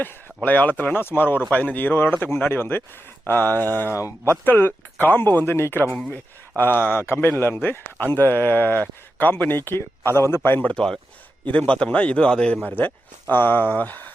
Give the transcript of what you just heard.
பழைய காலத்துலனா சுமார் ஒரு 15-20 வருடத்துக்கு முன்னாடி வந்து வத்தல் காம்பு வந்து நீக்கிற கம்பெனிலேருந்து அந்த காம்பு நீக்கி அதை வந்து பயன்படுத்துவாங்க. இதுவும் பார்த்தோம்னா இதுவும் அதே மாதிரி தான்.